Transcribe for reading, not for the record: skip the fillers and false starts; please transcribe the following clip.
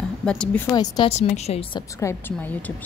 But before I start, make sure you subscribe to my YouTube.